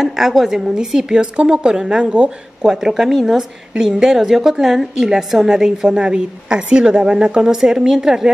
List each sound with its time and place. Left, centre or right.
0.0 s a woman's voice: centre; by 2.3 s right
2.6 s a woman's voice: centre